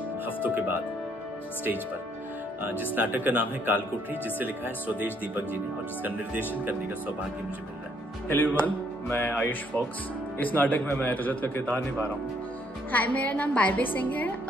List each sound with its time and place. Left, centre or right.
0.4 s speech: right
2.8 s speech: right
6.6 s speech: right
8.3 s a woman's voice: left